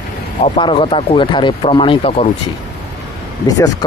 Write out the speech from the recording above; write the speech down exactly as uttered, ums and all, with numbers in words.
ଅପାରଗତାକୁ ଏଠାରେ ପ୍ରମାଣିତ କରୁଛି। ବିଶେଷ।